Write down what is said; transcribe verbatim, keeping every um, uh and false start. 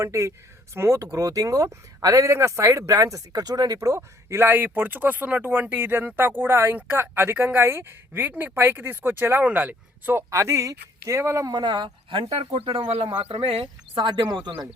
Smooth గ్రోతింగ్, అదేవిధంగా side branches ఇక్కడ చూడండి. ఇప్పుడు ఇలా ఈ పొడుచుకొస్తున్నటువంటి ఇదంతా కూడా ఇంకా అధికంగా అయి వీటిని పైకి తీసుకొచ్చేలా ఉండాలి. సో అది కేవలం మన హంటర్ కొట్టడం వల్ల మాత్రమే సాధ్యమవుతుందండి.